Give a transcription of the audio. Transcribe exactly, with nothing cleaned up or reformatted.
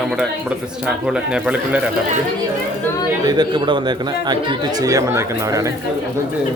നമ്മുടെ ഇവിടുത്തെ സ്റ്റാഫുകൾ നേപ്പാളി പിള്ളേരാട്ടോ. അപ്പോൾ ഇതൊക്കെ ഇവിടെ വന്നേക്കുന്ന ആക്ടിവിറ്റി ചെയ്യാൻ വന്നേക്കുന്നവരാണ്.